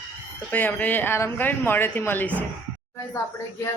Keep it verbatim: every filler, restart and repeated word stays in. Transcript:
તો પછી આપણે આરામ કરીને મોડેથી મળીશું. આપણે ઘેર.